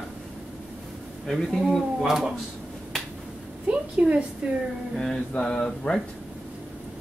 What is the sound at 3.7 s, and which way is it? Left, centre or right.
Speech, right.